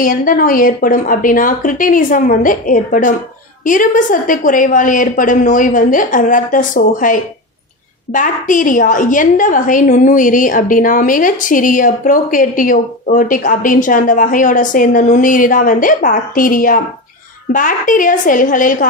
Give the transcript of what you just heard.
எந்த நோய் ஏற்படும் அப்படின்னா கிரிட்டினிசம் வந்து ஏற்படும். இரும்பு சத்து குறைவால் ஏற்படும் நோய் வந்து இரத்த சோகை. பாக்டீரியா எந்த வகை நுண்ணுயிரி அப்படின்னா மிகச்சிறிய புரோகேரியோட்டிக் அப்படின்ற அந்த வகையோட சேர்ந்த நுண்ணுயிரி தான் வந்து பாக்டீரியா. பாக்டீரியா செல்களில்